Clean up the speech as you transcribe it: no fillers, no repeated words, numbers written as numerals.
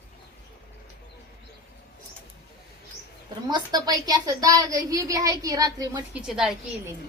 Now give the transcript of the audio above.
तर मस्त पैकी असं डाळ ही बी आहे की रात्री मटकीची डाळ केलेली.